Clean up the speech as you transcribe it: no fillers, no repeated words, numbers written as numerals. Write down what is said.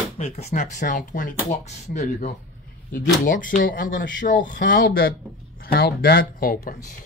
make a snap sound when it locks. There you go. It did lock. So I'm going to show how that opens.